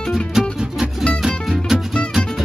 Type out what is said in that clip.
(no speech)